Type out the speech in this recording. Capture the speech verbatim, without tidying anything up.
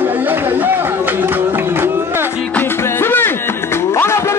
Chicken. On applaudit.